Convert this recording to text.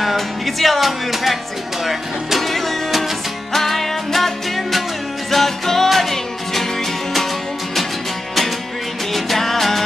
You can see how long we've been practicing for. Lose, I am nothing to lose according to you. You bring me down.